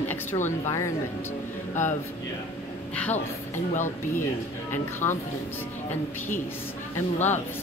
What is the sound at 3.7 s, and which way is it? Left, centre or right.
Speech, left.